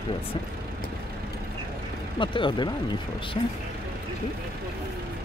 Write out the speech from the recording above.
Grazie. Matteo Ardemagni forse? Sì.